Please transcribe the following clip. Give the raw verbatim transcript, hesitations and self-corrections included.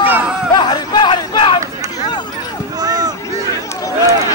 بحري بحري بحري.